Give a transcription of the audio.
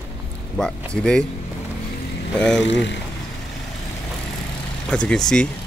But today, as you can see,